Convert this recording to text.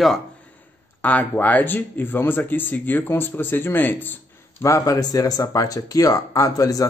Ó, aguarde e vamos aqui seguir com os procedimentos. Vai aparecer essa parte aqui, ó, atualizar.